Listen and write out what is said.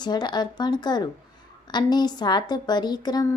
જળ અર્પણ કરો અને સાત પરિક્રમા.